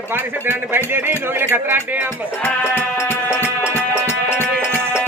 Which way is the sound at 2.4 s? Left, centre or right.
Left.